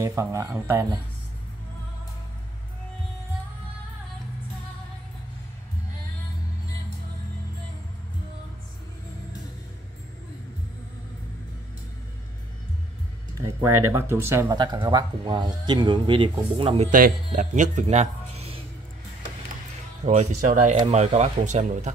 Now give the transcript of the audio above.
Phần anten này. Đây, que để bác chủ xem và tất cả các bác cùng chiêm ngưỡng vẻ đẹp con 450T đẹp nhất Việt Nam. Rồi thì sau đây em mời các bác cùng xem nội thất.